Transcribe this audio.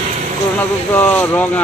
Corona তো রোগ।